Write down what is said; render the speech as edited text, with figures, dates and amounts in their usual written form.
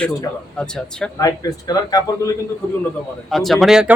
আচ্ছা আচ্ছা, light paste colour, কাপড়গুলো কিন্তু খুবই উন্নত মানের। আচ্ছা, মানে।